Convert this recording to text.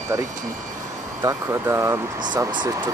Tariki. Tako da samo se to.